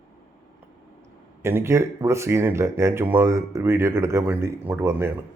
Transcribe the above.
എനിക്ക് ഇവിടെ സീനില്ല. ഞാൻ ചുമ്മാ ഒരു വീഡിയോ ഒക്കെ എടുക്കാൻ വേണ്ടി ഇങ്ങോട്ട് വന്നതാണ്.